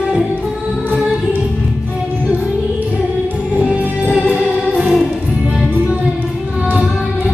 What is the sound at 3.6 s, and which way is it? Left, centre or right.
Music, centre.